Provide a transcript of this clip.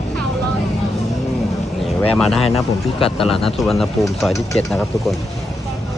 นี่แวะมาได้นะผมพิกัดตลาดนัดสุวรรณภูมิซอยที่ 7 นะครับทุกคน